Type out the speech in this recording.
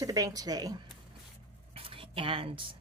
To the bank today, and